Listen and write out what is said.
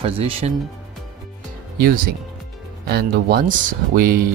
Position, using. And once we